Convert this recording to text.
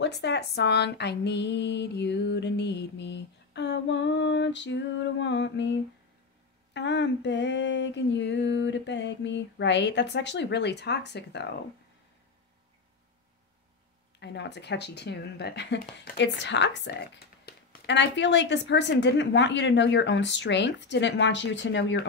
What's that song? I need you to need me. I want you to want me. I'm begging you to beg me, right? That's actually really toxic, though. I know it's a catchy tune, but it's toxic. And I feel like this person didn't want you to know your own strength, didn't want you to know your